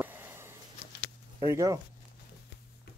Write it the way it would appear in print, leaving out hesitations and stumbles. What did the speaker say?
There you go.